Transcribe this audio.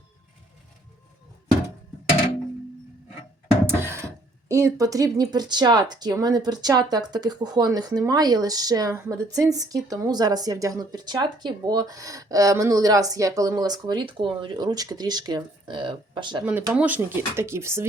І потрібні перчатки. У мене перчаток таких кухонних немає, лише медицинські, тому зараз я вдягну перчатки, бо минулий раз я, коли мила сковорідку, ручки трішки пошерпали. У мене помощники такі.